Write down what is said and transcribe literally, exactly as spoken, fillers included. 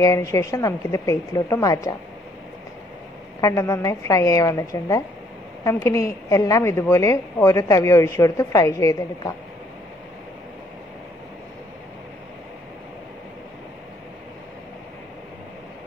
ആയതിനു ശേഷം നമുക്കിത് പ്ലേറ്റിലോട്ട് മാറ്റാം. കണ്ടോ, നന്നായി ഫ്രൈ ആയി വന്നിട്ടുണ്ട്. നമുക്കിനി എല്ലാം ഇതുപോലെ ഓരോ തവി ഒഴിച്ചു കൊടുത്ത് ഫ്രൈ ചെയ്തെടുക്കാം.